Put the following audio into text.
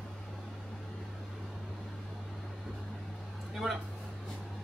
Et voilà.